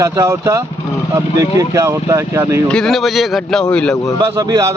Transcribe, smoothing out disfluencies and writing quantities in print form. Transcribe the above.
चाचा उचा। अब देखिए क्या होता है क्या नहीं होता। कितने बजे घटना हुई लगभग? बस अभी आधा।